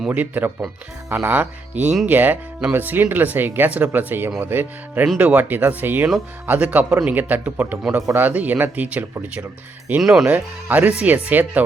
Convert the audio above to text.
மூடி திறப்போம். ஆனால் இங்கே நம்ம சிலிண்டரில் கேஸ் அடுப்பில் செய்யும் போது 2 வாட்டி தான் செய்யணும். அதுக்கப்புறம் நீங்கள் தட்டு போட்டு மூடக்கூடாது, ஏன்னா தீச்சல் பிடிச்சிடும். இன்னொன்று, அரிசியை சேர்த்த